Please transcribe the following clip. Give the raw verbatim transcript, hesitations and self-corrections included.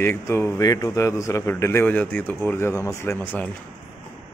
एक तो वेट होता है, दूसरा फिर डिले हो जाती है, तो और ज़्यादा मसले मसाइल।